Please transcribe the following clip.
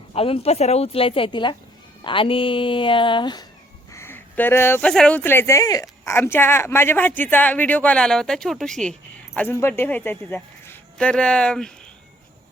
अजून पसारा उचलायचा आहे तिला आणि तर पसारा उचलायचा आहे. माझ्या भाचीचा व्हिडिओ कॉल आला होता, छोटूशी आहे. अजून बड्डे व्हायचा आहे तिचा. तर.